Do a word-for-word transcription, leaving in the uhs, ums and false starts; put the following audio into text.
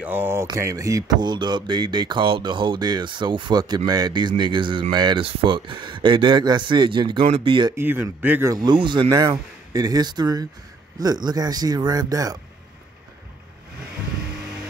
All came. He pulled up. They they called the whole. They are so fucking mad. These niggas is mad as fuck. And that, that's it. You're gonna be an even bigger loser now in history. Look, look how she wrapped out.